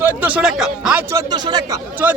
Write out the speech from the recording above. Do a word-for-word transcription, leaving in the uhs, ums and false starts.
চোদ্দশো টাকা, আয় চোদ্দশো টাকা।